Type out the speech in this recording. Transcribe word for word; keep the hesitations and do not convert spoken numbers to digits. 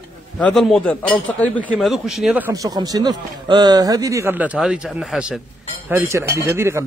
هذا الموديل راهو تقريبا كيما هذوك. وشنو هذا؟ خمسة وخمسين ألف. آه هذه اللي غلاتها، هذه تاع النحاس، هذه هذه تاع الحديد، هذه اللي غلاتها.